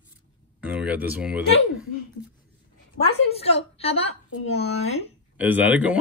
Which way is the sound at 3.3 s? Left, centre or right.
Left.